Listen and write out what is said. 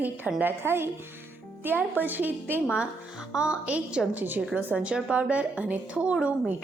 ઠંડા થાય ત્યાર પછી તેમાં 1 ચમચી જેટલો સંચળ પાવડર અને થોડું મીઠું.